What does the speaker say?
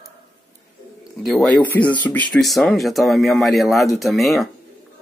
Entendeu? Aí eu fiz a substituição, já tava meio amarelado também, ó.